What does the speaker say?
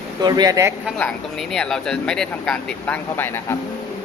ตัว rear deck ข้างหลังตรงนี้เนี่ยเราจะไม่ได้ทำการติดตั้งเข้าไปนะครับ